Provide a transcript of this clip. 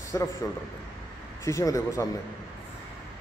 सिर्फ शोल्डर पे। शीशे में देखो सामने।